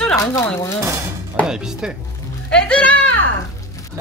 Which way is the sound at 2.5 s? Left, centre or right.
Centre.